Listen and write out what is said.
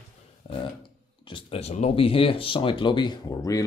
Just there's a lobby here, side lobby or rear